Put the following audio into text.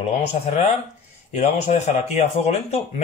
Lo vamos a cerrar y lo vamos a dejar aquí a fuego lento.